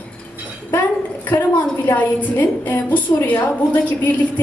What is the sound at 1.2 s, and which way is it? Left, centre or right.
A woman's voice, left.